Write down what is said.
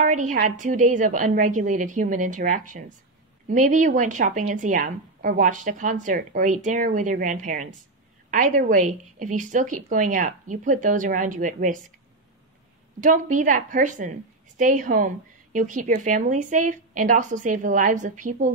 Already had 2 days of unregulated human interactions. Maybe you went shopping in Siam, or watched a concert, or ate dinner with your grandparents. Either way, if you still keep going out, you put those around you at risk. Don't be that person. Stay home. You'll keep your family safe and also save the lives of people.